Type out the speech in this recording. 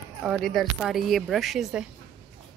और इधर सारे ये ब्रशेज़ है।